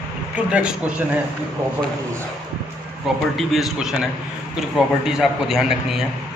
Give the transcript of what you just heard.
तो next question है properties, property based question है। कुछ प्रॉपर्टीज़ आपको ध्यान रखनी है।